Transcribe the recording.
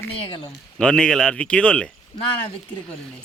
নিয়ে গেলাম। ঘর নিয়ে গেলে আর বিক্রি করলে? না না, বিক্রি করিনি।